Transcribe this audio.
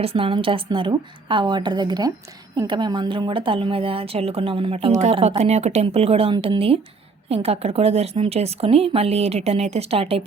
స్నానం చేస్తున్నారు ఆ వాటర్ దగ్గరే. ఇంకా మేమందరం కూడా తల మీద చల్లుకున్నాం అనమాట. ఇంకా పక్కనే ఒక టెంపుల్ కూడా ఉంటుంది. ఇంకా అక్కడ కూడా దర్శనం చేసుకుని మళ్ళీ రిటర్న్ అయితే స్టార్ట్ అయిపోయాం.